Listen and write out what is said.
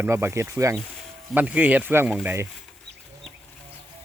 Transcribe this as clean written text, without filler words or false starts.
ว่าบักเห็ดเฟือง มันคือเห็ดเฟืองหม่องใด